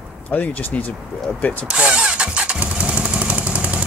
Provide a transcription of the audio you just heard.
I think it just needs a bit to prime.